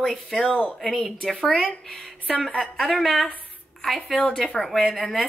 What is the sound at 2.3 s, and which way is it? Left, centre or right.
Speech, centre.